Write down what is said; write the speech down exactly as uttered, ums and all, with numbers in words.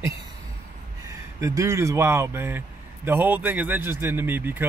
The dude is wild, man. The whole thing is interesting to me because